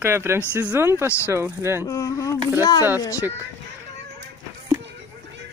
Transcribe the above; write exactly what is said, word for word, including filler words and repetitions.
Какая прям сезон пошел, глянь. Угу, в яме. Красавчик.